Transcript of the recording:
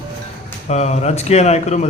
ರಾಜಕೀಯ ನಾಯಕರು.